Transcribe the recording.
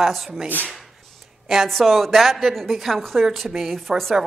Blasphemy. And so that didn't become clear to me for several